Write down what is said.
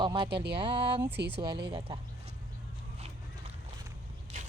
ออกมาจะเหลืองสีสวยเลยจ้ะ